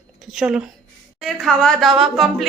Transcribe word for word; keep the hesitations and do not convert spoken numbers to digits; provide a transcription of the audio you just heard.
তো চলো, খাওয়া দাওয়া কমপ্লিট।